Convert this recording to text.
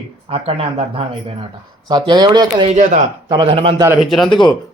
అక్కడనే అంతర్ధానం అయిపోయినట. సత్యదేవుడి యొక్క దయచేత తమ ధనమంతా లభించినందుకు.